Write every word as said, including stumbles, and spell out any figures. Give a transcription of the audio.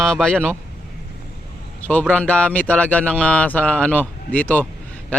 Bayan, no. Sobrang dami talaga ng ah, sa ano dito.